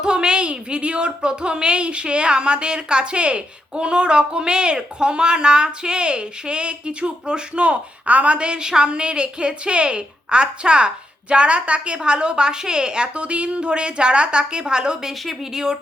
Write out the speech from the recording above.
ভিডিওর প্রথমেই সে আমাদের কাছে কোনো রকমের ক্ষমা না চেয়ে সে কিছু প্রশ্ন আমাদের সামনে রেখেছে। আচ্ছা, যারা তাকে ভালোবাসে, এতদিন ধরে যারা তাকে ভালোবেসে ভিডিও।